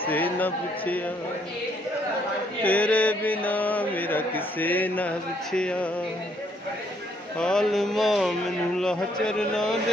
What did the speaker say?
ना पुछिया, तेरे बिना मेरा किसे ना पुछिया। हाल मां मैनू ला चरना।